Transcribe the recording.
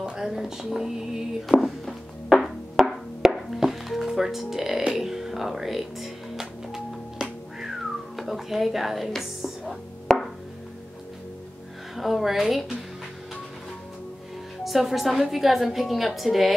Energy for today. All right. Okay, guys. All right. So for some of you guys, I'm picking up today.